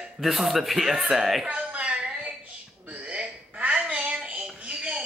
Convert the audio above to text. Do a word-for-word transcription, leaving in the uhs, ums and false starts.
This is the P S A. Hi, man. If you can